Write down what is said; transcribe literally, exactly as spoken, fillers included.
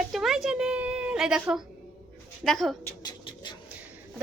To my channel. এই দেখো দেখো।